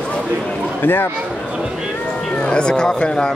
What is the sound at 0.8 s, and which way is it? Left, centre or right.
Speech, left.